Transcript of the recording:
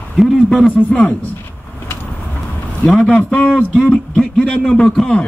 Give these brothers some flyers. Y'all got phones, get that number a call.